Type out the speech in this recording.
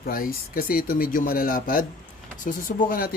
Fries kasi ito medyo malalapad. So susubukan natin.